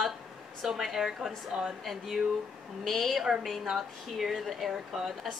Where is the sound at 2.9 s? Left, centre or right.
Centre.